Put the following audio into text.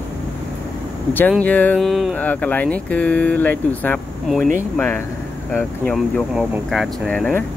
អញ្ចឹងយើងកន្លែងនេះគឺលេខទូរស័ព្ទមួយនេះបាទខ្ញុំយកមកបង្កើត channel ហ្នឹងណា។